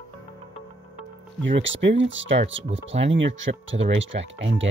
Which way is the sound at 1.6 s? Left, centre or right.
Right.